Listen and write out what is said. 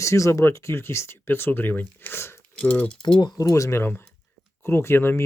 Всі забрати, кількість 500 гривень. По розмірам. Крок я наміряв.